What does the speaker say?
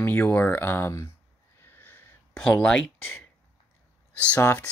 Your polite, soft.